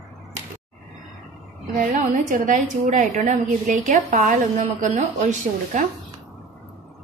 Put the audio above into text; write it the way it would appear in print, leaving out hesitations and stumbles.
വെള്ളം ഒന്ന് ചെറുതായി ചൂടായിട്ടുണ്ട്. നമുക്ക് ഇതിലേക്ക് പാലൊന്ന് നമുക്കൊന്ന് ഒഴിച്ചു കൊടുക്കാം.